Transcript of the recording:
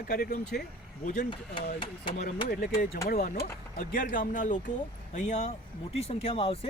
કાર્યક્રમ છે ભોજન સમારંભનો, એટલે કે જમણવારનો. 11 ગામના લોકો અહીંયા મોટી સંખ્યામાં આવશે.